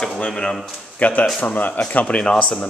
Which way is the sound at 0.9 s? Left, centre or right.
Left.